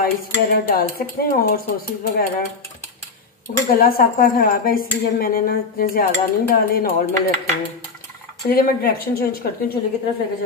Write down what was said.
Spice वगैरह डाल सकते हैं और सॉसेस वगैरह, क्योंकि गला सबका ख़राब है इसलिए मैंने ना इतने ज़्यादा नहीं डाले, नॉर्मल रखे हैं। चलिए मैं डायरेक्शन चेंज करती हूँ, चूल्हे की तरफ लेकर।